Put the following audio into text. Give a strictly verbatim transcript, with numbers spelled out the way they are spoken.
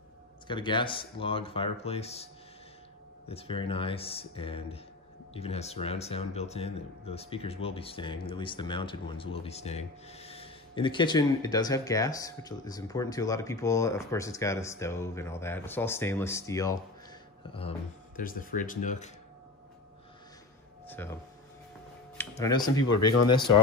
It's got a gas log fireplace that's very nice and even has surround sound built in. Those speakers will be staying, at least the mounted ones will be staying. In the kitchen, it does have gas, which is important to a lot of people. Of course, it's got a stove and all that. It's all stainless steel. Um, there's the fridge nook. So I know some people are big on this, so I